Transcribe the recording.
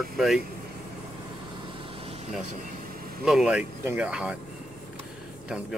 Bait. Nothing. A little late. Done got hot. Time to go.